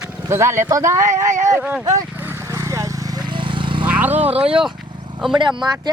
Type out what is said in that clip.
તો જા, લેતો જા. એ, એ, એ, એ. મારો રોયો હમણાં માથે.